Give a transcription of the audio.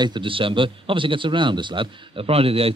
8th of December. Obviously gets around, this lad. Friday the 8th.